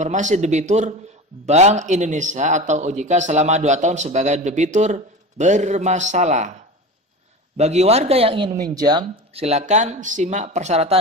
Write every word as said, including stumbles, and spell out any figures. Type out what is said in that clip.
Informasi debitur Bank Indonesia atau O J K selama dua tahun sebagai debitur bermasalah. Bagi warga yang ingin meminjam, silakan simak persyaratan.